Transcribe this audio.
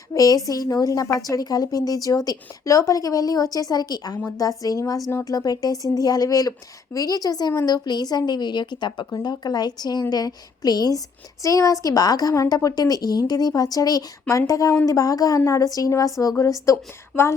వేసి నూరిన పచ్చడి కలిపింది జ్యోతి. లోపలికి వెళ్ళి వచ్చేసరికి ఆ ముద్ద శ్రీనివాస్ నోట్లో పెట్టేసింది అలివేలు. వీడియో చూసే ముందు ప్లీజ్ అండి, వీడియోకి తప్పకుండా ఒక లైక్ చేయండి ప్లీజ్. శ్రీనివాస్కి బాగా మంట పుట్టింది. ఏంటిది పచ్చడి మంటగా ఉంది బాగా అన్నాడు శ్రీనివాస్ ఒగురుస్తూ. వాళ్ళు.